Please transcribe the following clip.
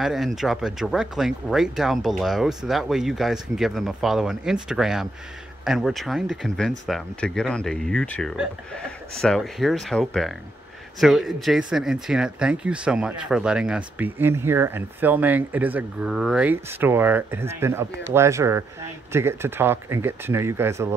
And drop a direct link right down below so that way you guys can give them a follow on Instagram. And we're trying to convince them to get onto YouTube. So here's hoping. So Jason and Tina, thank you so much for letting us be in here and filming. It is a great store. It has been a pleasure to get to talk and get to know you guys a little.